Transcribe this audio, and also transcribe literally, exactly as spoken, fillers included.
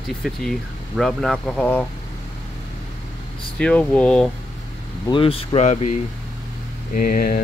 fifty rubbing alcohol, steel wool, blue scrubby, and